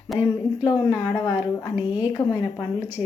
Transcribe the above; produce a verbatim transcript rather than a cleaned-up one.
మరి ఇంట్లో ఉన్న ఆడవారు అనేకమైన పనులు చే.